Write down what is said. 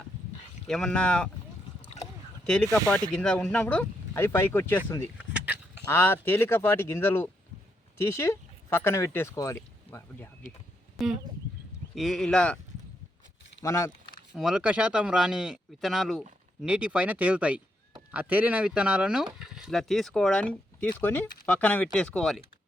ఏమన్నా తేలికపాటి గింజ ఉన్నప్పుడు అది పైకి వచ్చేస్తుంది. ఆ తేలికపాటి గింజలు తీసి పక్కన పెట్టేసుకోవాలి. ఇలా మన మొలక శాతం రాని విత్తనాలు నీటి పైన తేలుతాయి. ఆ తేలిన విత్తనాలను ఇలా తీసుకొని పక్కన పెట్టేసుకోవాలి.